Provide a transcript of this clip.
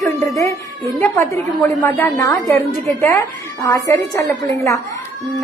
இந்த பத்திரிக்கை மூலியமா தான் நான் தெரிஞ்சுக்கிட்டேன். சரி செல்ல பிள்ளைங்களா.